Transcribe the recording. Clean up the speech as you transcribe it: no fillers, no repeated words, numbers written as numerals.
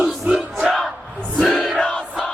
Sustukça sıra.